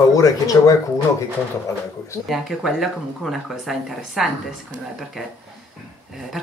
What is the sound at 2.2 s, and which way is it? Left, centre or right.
Speech, centre.